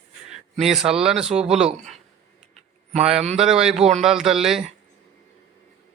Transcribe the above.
నీ చల్లని చూపులు మా అందరి వైపు ఉండాలి తల్లి.